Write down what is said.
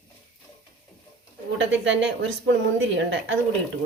കൂട്ടത്തിൽ തന്നെ ഒരു സ്പൂൺ മുന്തിരിയുണ്ട്, അതുകൂടി ഇട്ട്.